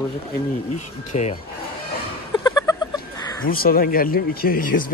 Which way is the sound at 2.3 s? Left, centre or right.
Centre.